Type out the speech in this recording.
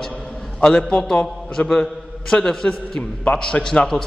Ale po to, żeby przede wszystkim patrzeć na to,